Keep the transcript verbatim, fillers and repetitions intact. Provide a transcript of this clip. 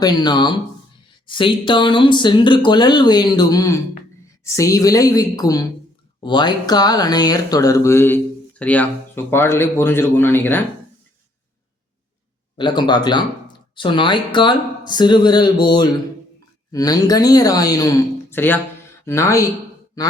பெண்ணாம் செய்தானும் சென்று கொளல் வேண்டும் செய்விளைவிக்கும் வாய்க்கால் அணையர் தொடர்பு. சரியா? ஸோ பாடலே புரிஞ்சிருக்கும்னு நினைக்கிறேன். விளக்கம் பார்க்கலாம். ஸோ நாய்க்கால் சிறுவிரல் போல் நன்கணியராயினும். சரியா? நாய்.